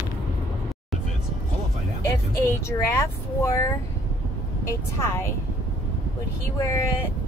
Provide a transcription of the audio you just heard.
If a giraffe wore a tie, would he wear it?